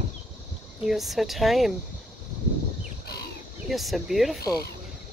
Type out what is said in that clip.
You're so tame. You're so beautiful.